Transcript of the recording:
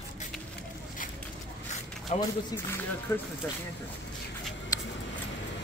I want to go see the Christmas at the entrance.